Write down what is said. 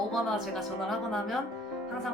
오거나 제가 전화를 하거나 하면 항상.